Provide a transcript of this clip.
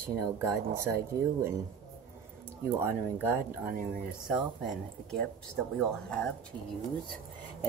You know, God inside you, and you honoring God and honoring yourself and the gifts that we all have to use.